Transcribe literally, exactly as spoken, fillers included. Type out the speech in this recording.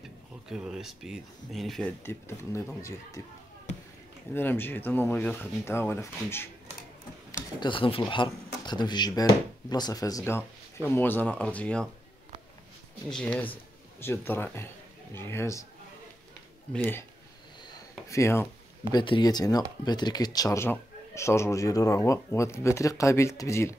Recovery speed، يعني فيها ال dip، داك النظام ديال ال dip. يعني راه مجهده normal في خدمتها ولا في كلشي. كتخدم في البحر، تخدم في الجبال، بلاصة فازقه، فيها موازنه أرضية. جهاز جد رائع، جهاز مليح. فيها باتريات هنا، batterie كيتشارجا، ال chargeur ديالو راه هو، وهاد ال batterie قابل للتبديل.